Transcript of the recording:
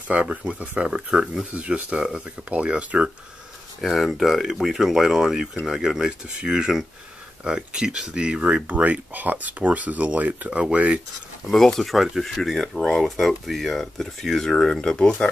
Fabric with a fabric curtain. This is just like a polyester, and when you turn the light on, you can get a nice diffusion. Keeps the very bright, hot sources of light away. I've also tried just shooting it raw without the diffuser, and both